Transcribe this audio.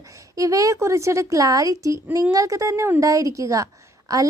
ഇവയെക്കുറിച്ചൊരു clarity നിങ്ങൾക്ക് തന്നെ ഉണ്ടായിരിക്കുക.